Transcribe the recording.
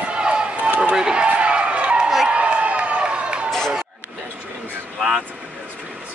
We're rooting. Like pedestrians. Lots of pedestrians.